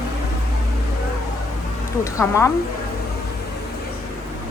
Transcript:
Тут хамам.